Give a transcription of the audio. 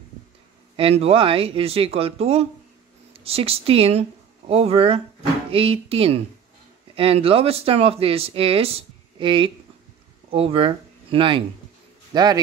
And y is equal to 16 over 18. And lowest term of this is 8 over 9. That